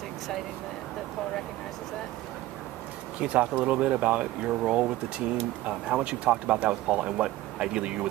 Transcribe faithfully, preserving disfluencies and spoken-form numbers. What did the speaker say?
Exciting that, that Paul recognizes that. Can you talk a little bit about your role with the team, um, how much you've talked about that with Paul, and what ideally you would